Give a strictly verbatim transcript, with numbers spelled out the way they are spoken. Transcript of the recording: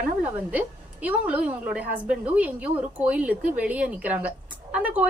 கனவுல வந்து இவங்களும் இவங்களுடைய ஹஸ்பண்டும் எங்கேயோ ஒரு கோயிலுக்கு வெளியே நிக்கிறாங்க. அந்த கோயில்.